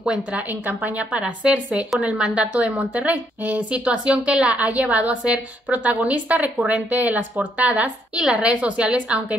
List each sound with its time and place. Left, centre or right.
0.0 s a woman's voice: centre
0.5 s a woman's voice: right
0.9 s a woman's voice: right